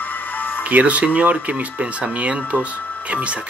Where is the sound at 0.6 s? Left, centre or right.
Right.